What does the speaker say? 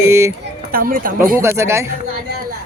बघू कसं काय.